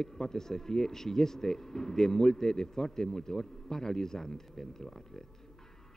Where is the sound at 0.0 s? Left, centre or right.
Centre.